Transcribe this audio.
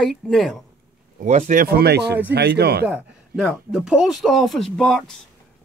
Right now. What's the information? How you doing? Die. Now, the post office box.